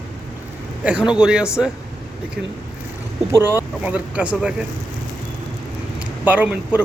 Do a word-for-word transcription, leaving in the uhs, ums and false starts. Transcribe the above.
এখনও গড়ি আছে, লেকিন উপরেও আমাদের কাছে থাকে। বারো মিনিট পরে।